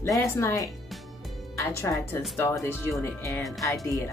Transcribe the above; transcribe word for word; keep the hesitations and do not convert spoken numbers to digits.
Last night, I tried to install this unit and I did.